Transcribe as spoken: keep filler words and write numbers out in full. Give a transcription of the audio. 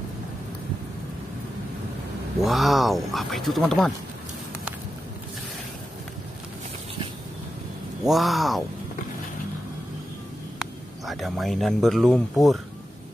Wow, apa itu teman-teman? Wow, ada mainan berlumpur.